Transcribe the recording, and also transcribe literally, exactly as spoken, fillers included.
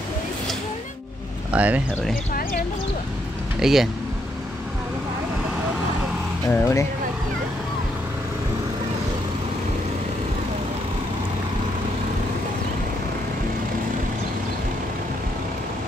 ආ මේ ඕනේ. පාරේ යන්න පුළුවන්. ඒ කියන්නේ. ඔව් නේ.